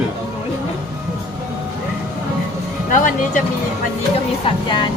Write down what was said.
แล้ววันนี้ก็มีสัญญาณ